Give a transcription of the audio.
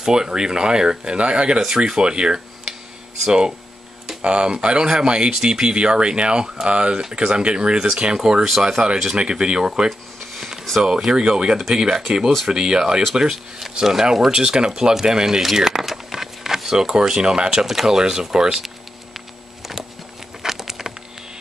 Foot or even higher, and I got a 3 foot here. So I don't have my HD PVR right now because I'm getting rid of this camcorder, so I thought I'd just make a video real quick. So here we go, we got the piggyback cables for the audio splitters. So now we're just going to plug them into here. So of course, you know, match up the colors, of course.